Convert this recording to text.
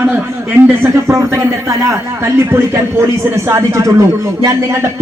എന്റെ സഹപ്രവർത്തകന്റെ തല തല്ലിപ്പൊളിക്കാൻ പോലീസിന് സാധിച്ചിട്ടുള്ളൂ. ഞാൻ നിങ്ങളുടെ